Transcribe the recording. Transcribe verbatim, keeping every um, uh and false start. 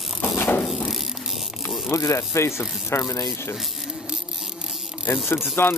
Look at that face of determination. And since it's on the